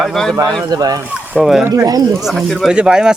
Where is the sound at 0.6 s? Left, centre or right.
Right.